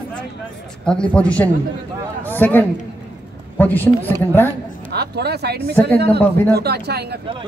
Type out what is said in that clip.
अगली position, second position, second rank. आप थोड़ा साइड में Second number winner. Photo अच्छा आएगा।